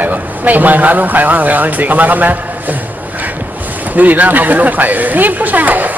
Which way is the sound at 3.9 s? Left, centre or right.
Right.